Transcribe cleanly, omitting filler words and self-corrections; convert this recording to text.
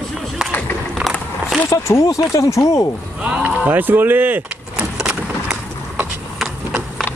슬랩샷 줘, 슬랩샷은 줘. Nice 골리.